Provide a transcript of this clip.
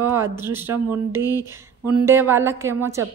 అదృష్టం ఉండే వాళ్ళకేమో.